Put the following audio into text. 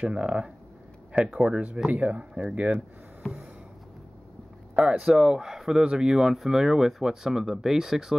Headquarters video. They're good. Alright, so for those of you unfamiliar with what some of the basics look